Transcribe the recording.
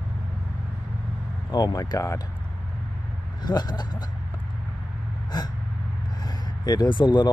Oh my God. It is a little